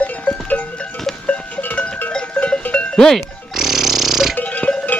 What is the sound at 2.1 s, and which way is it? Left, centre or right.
Cowbell, left.